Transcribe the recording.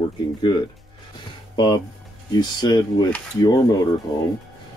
Working good. Bob, you said with your motorhome,